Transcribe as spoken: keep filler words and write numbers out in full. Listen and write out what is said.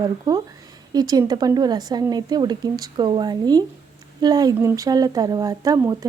వరకు ఈ చింతపండు రసాన్ని అయితే ఉడికించుకోవాలి. ఇలా ఐదు నిమిషాల తర్వాత మూత.